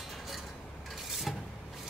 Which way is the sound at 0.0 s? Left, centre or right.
Centre.